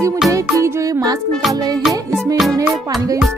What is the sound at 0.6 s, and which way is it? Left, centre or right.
Music, right.